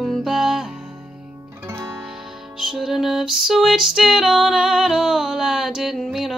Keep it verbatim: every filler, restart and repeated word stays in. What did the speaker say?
Back. Shouldn't have switched it on at all. I didn't mean.